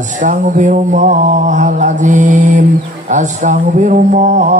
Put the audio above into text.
Astaghfirullahaladzim, astaghfirullah.